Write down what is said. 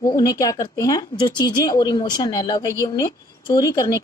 वो उन्हें क्या करते हैं, जो चीजें और इमोशन है, लव है, ये उन्हें चोरी करने।